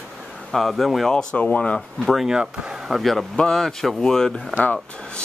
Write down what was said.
Then we also want to bring up, I've got a bunch of wood out.